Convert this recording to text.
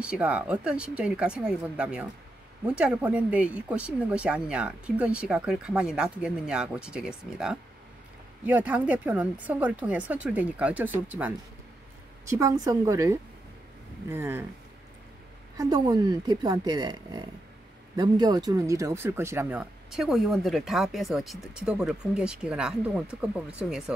씨가 어떤 심정일까 생각해 본다며 문자를 보낸데 잊고 씹는 것이 아니냐, 김건희 씨가 그걸 가만히 놔두겠느냐고 지적했습니다. 이어 당대표는 선거를 통해 선출되니까 어쩔 수 없지만 지방선거를 한동훈 대표한테 넘겨주는 일은 없을 것이라며 최고위원들을 다 빼서 지도부를 붕괴시키거나 한동훈 특검법을 수용해서.